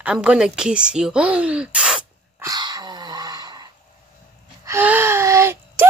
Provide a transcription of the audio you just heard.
I'm gonna kiss you.